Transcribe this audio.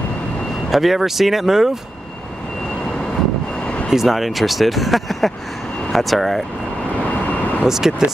Have you ever seen it move? He's not interested. That's all right. Let's get this.